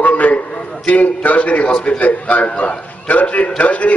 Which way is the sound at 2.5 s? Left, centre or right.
Left.